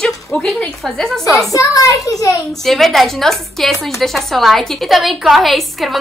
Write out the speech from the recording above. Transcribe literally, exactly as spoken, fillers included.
O que que tem que fazer, Sassou? Deixa seu like, gente. De verdade, não se esqueçam de deixar seu like. E também corre aí, se inscreva.